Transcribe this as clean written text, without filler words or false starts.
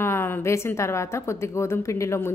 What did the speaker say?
వేసిన తర్వాత కొద్ది గోధుమ పిండిలో.